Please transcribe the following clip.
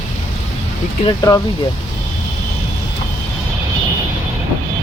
इकडे ट्रॉफिक आहे.